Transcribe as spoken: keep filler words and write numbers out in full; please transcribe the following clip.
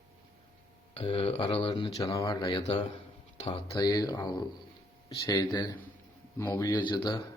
E, aralarını canavarla ya da tahtayı al şeyde mobilyacıda.